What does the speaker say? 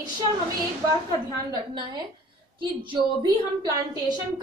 हमेशा हमें एक बात का ध्यान रखना है कि जो भी हम प्लांटेशन।